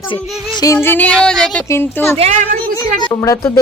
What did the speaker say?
সিঞ্জিনিও যেতে কিন্তু তোমরা তো।